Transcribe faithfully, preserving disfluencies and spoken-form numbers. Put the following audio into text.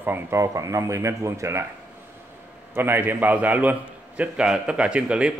Phòng to khoảng năm mươi mét vuông trở lại. Con này thì em báo giá luôn. Tất cả tất cả trên clip.